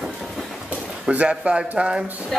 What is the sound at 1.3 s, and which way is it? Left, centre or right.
Speech, centre.